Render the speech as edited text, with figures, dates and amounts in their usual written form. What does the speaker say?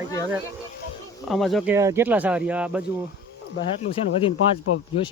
હવે આમાં જો કે કેટલા સારી આ બાજુ બસ આટલું છે ને, વધીને 5 પગ જોશે.